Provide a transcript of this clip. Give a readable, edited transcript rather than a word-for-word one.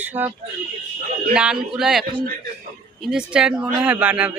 সব নানগুলো এখন ইনস্ট্যান্ট মনে হয় বানাবে।